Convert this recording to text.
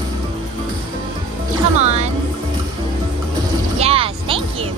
Come on. Yes, thank you.